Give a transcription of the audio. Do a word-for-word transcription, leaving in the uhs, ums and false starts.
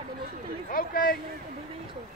Oké.